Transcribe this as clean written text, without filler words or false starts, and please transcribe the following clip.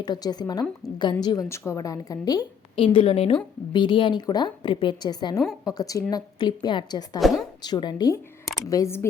వచ్చేసి మనం గంజి వంచుకోవడానికండి. ఇందులో నేను బిర్యానీ కూడా ప్రిపేర్ చేశాను. ఒక చిన్న క్లిప్ యాడ్ చేస్తాను చూడండి. వెజ్.